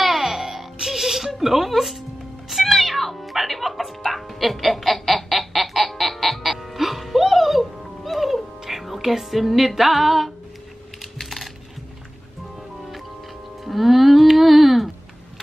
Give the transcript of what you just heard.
너무 신나요! 빨리 먹고 싶다. 잘 먹겠습니다.